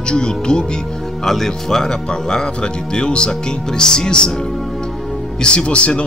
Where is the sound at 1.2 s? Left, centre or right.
Centre.